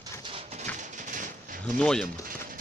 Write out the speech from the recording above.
Гноєм.